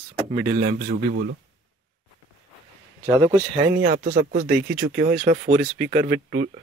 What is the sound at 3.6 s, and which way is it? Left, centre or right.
Speech, right.